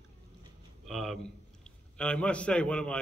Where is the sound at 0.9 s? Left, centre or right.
Centre.